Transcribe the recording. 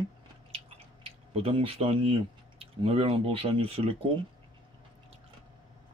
Потому что они, наверное, потому что они целиком.